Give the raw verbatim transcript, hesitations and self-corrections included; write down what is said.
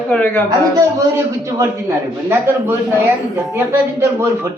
আমি তোর বউরে কিচ্ছু করছি না রে, না তোর বউর নয়া দেখছি, একটা দিন তোর বউর ফটো।